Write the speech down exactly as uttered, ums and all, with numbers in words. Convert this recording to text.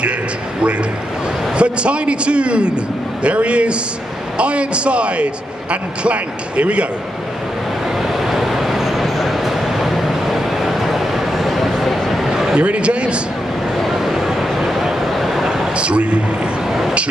Get ready. For Tiny Toon. There he is. Ironside and Clank. Here we go. You ready, James? Three,